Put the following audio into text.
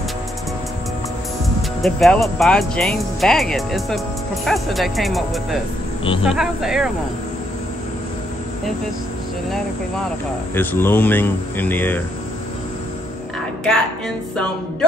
Developed by James Baggett. It's a professor that came up with this. So how's the heirloom? If it's genetically modified. It's looming in the air. I got in some